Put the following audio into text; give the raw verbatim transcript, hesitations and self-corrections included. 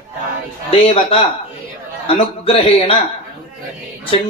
దేవత అనుగ్రహేణ.